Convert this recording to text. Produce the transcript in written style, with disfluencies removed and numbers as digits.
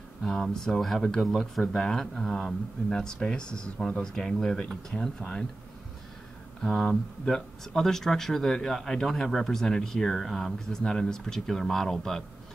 So have a good look for that in that space. This is one of those ganglia that you can find. The other structure that I don't have represented here because it's not in this particular model, but